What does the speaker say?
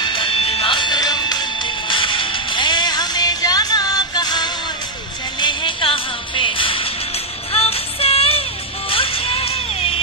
वंदे मातरम, वंदे मातरम। है हमें जाना कहाँ, चले हैं कहाँ पे, हमसे पूछे।